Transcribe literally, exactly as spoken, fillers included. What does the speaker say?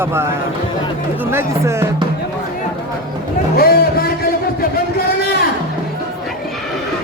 बाबा, इथून नाही दिसत. ए, बारकाले कुस्त्या बंद करा ना.